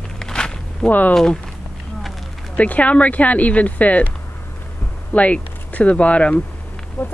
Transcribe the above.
Whoa. The camera can't even fit, like, to the bottom.